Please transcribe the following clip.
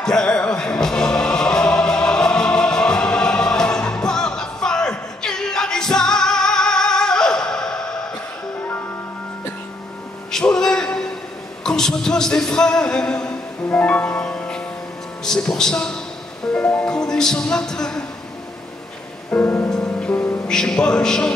Guerre. La peur, la faim et la misère. Je voudrais qu'on soit tous des frères. C'est pour ça qu'on est sur la terre. Je suis pas un chanteur.